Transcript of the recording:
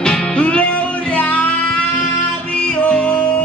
Lo Radio.